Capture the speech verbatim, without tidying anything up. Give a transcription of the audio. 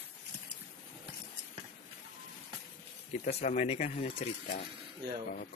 Kita selama ini kan hanya cerita Ya. Bahwa.